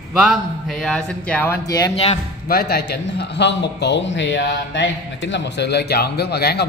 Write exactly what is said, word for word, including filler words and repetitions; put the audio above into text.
Vâng, thì uh, xin chào anh chị em nha. Với tài chỉnh hơn một cuộn thì uh, đây là chính là một sự lựa chọn rất là đáng.